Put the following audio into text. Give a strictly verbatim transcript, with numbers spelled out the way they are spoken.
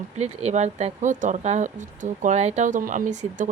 Complete. এবার দেখো তরকা, তো কড়াইটাও তো আমি সিদ্ধ।